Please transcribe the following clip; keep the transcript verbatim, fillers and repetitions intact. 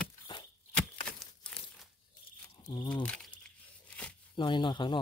อืม นอนนอนข้างนอก.